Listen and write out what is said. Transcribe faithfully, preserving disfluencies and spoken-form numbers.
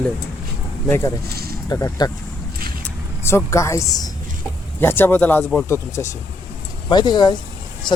नाही का रे? टकाटक. So guys, ह्याच्याबद्दल आज बोलतो तुमच्याशी. माहिती आहे का गाईस?